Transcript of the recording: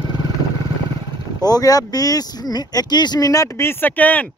हो गया 21 minute 20 second.